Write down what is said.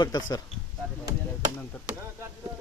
बघतात सर. नंतर.